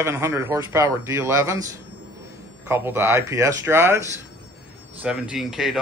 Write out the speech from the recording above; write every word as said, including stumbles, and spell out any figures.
seven hundred horsepower D elevens, coupled to I P S drives, seventeen K.